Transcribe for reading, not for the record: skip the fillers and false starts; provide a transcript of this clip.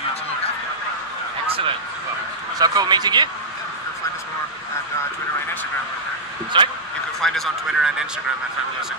Excellent. So cool meeting you. You can find us more at Twitter and Instagram right there. Sorry? You can find us on Twitter and Instagram at Fabuloso.